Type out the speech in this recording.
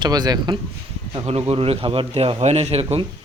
বাজে এখন, এখনও গরুর খাবার দেওয়া হয় না সেরকম।